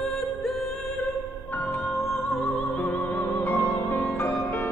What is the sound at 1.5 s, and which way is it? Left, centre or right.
Music, left.